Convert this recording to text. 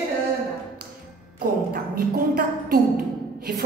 Conta, me conta tudo.